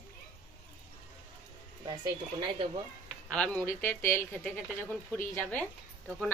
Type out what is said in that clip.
ব্যাস এইটুকুনাই দেবো। আবার মুড়িতে তেল খেতে খেতে যখন ফুরিয়ে যাবে তখন।